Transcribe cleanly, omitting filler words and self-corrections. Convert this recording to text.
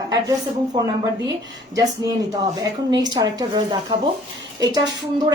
Address এবং phone number দিয়ে just নিয়ে নিতে হবে। এখন নেক্সট আরেকটা ড্রেস দেখাবো। এটা সুন্দর।